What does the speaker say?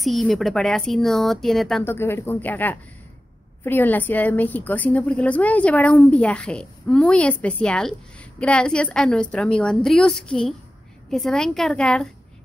Si me preparé así no tiene tanto que ver con que haga frío en la Ciudad de México, sino porque los voy a llevar a un viaje muy especial gracias a nuestro amigo Andriuski, que se va a encargar